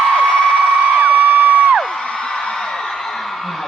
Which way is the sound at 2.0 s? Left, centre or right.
Left.